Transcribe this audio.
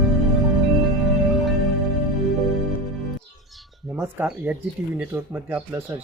नमस्कार, HGTV नेटवर्कमध्ये आपलं सर.